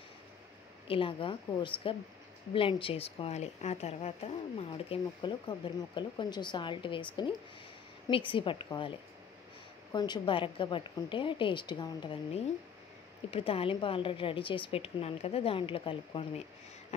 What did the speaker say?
ఇలాగా కోర్స్గా బ్లెండ్ చేసుకోవాలి. ఆ తర్వాత మామిడికాయ ముక్కలు, కొబ్బరి ముక్కలు, కొంచెం సాల్ట్ వేసుకుని మిక్సీ పట్టుకోవాలి. కొంచెం బరగ్గా పట్టుకుంటే టేస్ట్గా ఉంటుందండి. ఇప్పుడు తాలింపు ఆల్రెడీ రెడీ చేసి పెట్టుకున్నాను కదా, దాంట్లో కలుపుకోవడమే.